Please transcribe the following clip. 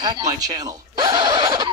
Hack my channel.